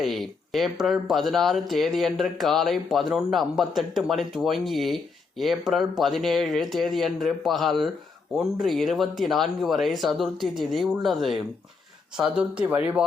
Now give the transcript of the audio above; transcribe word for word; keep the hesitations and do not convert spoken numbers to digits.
April பதினாறு தேதியன்று காலை பதினொன்று ஐம்பத்தெட்டு மணி துவங்கி ஏப்ரல் பதினேழு தேதியன்று பகல் ஒன்று இருபத்தி நான்கு வரை சதுர்த்தி திதி உள்ளது. சதுர்த்தி வழிபாடு.